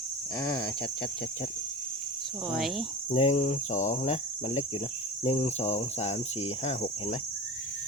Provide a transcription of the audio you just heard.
ชัดชัดชัดชัด สวย หนึ่งสองนะ มันเล็กอยู่นะหนึ่งสองสามสี่ห้าหกเห็นไหม